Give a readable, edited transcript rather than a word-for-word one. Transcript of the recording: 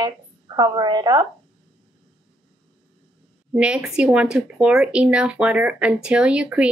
Next, cover it up. Next, you want to pour enough water until you create